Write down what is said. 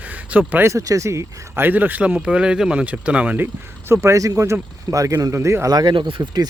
So price వచ్చేసి 5,30,000 అయితే మనం చెప్తున్నామండి. సో ప్రైస్ ఇంకొంచెం బార్గెన్ ఉంటుంది. అలాగని ఒక 50.